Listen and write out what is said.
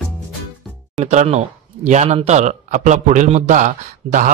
मित्रांनो, यानंतर आपला पुढील मुद्दा 10.